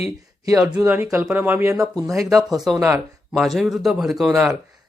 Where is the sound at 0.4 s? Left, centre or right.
Right.